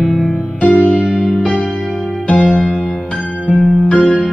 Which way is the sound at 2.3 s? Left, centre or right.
Left.